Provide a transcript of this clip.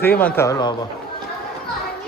되게 많다. 일로 와봐.